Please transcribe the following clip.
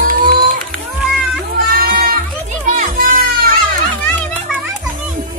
Dua, tiga.